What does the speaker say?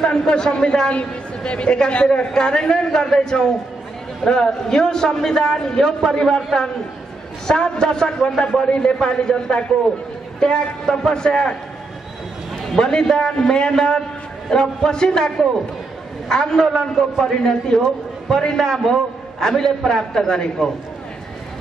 संविधान एकातिर कार्यान्वयन गर्दैछौँ र यो संविधान, यो परिवर्तन 7 दशकभन्दा बढी नेपाली जनताको त्याग, तपस्या, बलिदान, मेहनत र पसिनाको आन्दोलनको परिणति हो, परिणाम हो हामीले प्राप्त गरेको।